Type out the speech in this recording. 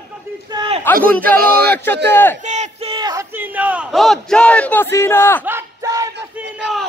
আগুন জ্বালাও একসাথে। হাসিনা। লজ্জায় পসিনা। লজ্জায় পসিনা।